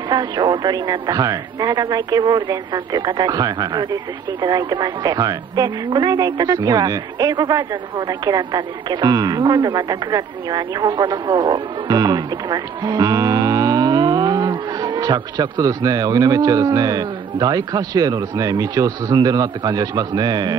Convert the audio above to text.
スター賞をお取りになった、ナラダ・マイケル・ウォールデンさんという方にプロデュースしていただいてまして、でこの間行った時は英語バージョンの方だけだったんですけど、今度また9月には日本語の方を録音してきます。着々とですね、荻野目っちはですね、大歌手へのですね、道を進んでるなって感じがしますね。